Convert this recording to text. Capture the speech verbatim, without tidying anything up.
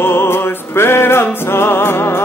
Esperanza.